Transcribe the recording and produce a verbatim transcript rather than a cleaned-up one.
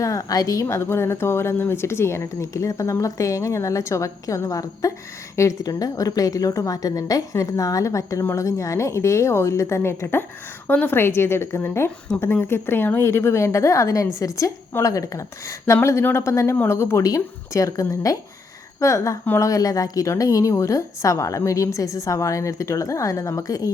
അരിയും അതുപോലെ തന്നെ തോലൊന്നും വെച്ചിട്ട് ചെയ്യാനായിട്ട് നിൽക്കില്ല. അപ്പം നമ്മൾ തേങ്ങ ഞാൻ നല്ല ചുവക്കെ ഒന്ന് വറുത്ത് എടുത്തിട്ടുണ്ട്. ഒരു പ്ലേറ്റിലോട്ട് മാറ്റുന്നുണ്ട്. എന്നിട്ട് നാല് വറ്റൽമുളക് ഞാൻ ഇതേ ഓയിലിൽ തന്നെ ഇട്ടിട്ട് ഒന്ന് ഫ്രൈ ചെയ്തെടുക്കുന്നുണ്ട്. അപ്പം നിങ്ങൾക്ക് എത്രയാണോ എരിവ് വേണ്ടത് അതിനനുസരിച്ച് മുളകെടുക്കണം. നമ്മൾ ഇതിനോടൊപ്പം തന്നെ മുളക് പൊടിയും ചേർക്കുന്നുണ്ട്. അപ്പോൾ അതാ മുളകെല്ലാം ഇതാക്കിയിട്ടുണ്ട്. ഇനി ഒരു സവാള, മീഡിയം സൈസ് സവാളയാണ് എടുത്തിട്ടുള്ളത്. അതിനെ നമുക്ക് ഈ